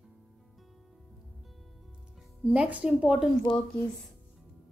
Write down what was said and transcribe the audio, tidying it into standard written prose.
Next important work is